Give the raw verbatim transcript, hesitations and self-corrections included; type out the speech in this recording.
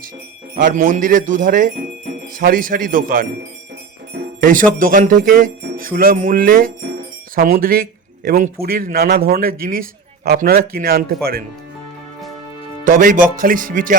আর মন্দিরের দুধারে সারি সারি দোকান। এইসব দোকান থেকে সুলভ মূল্যে সামুদ্রিক এবং পুরীর নানা ধরনের জিনিস আপনারা কিনে আনতে পারেন। তবে এই বকখালি সি বিচে।